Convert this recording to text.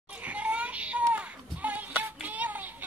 Хорошо, мой любимый.